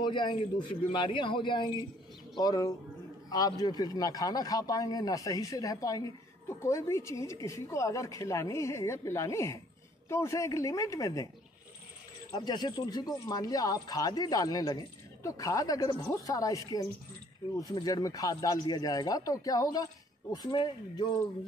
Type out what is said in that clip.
हो जाएंगी, दूसरी बीमारियां हो जाएंगी और आप जो फिर ना खाना खा पाएंगे ना सही से रह पाएंगे। तो कोई भी चीज़ किसी को अगर खिलानी है या पिलानी है तो उसे एक लिमिट में दें। अब जैसे तुलसी को मान लिया आप खाद ही डालने लगे तो खाद अगर बहुत सारा इसके उसमें जड़ में खाद डाल दिया जाएगा तो क्या होगा, उसमें जो